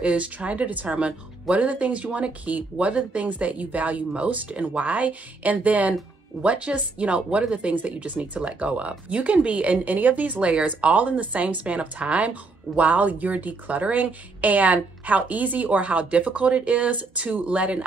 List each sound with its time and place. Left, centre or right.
0.0 s a woman's voice: right
8.4 s a woman's voice: right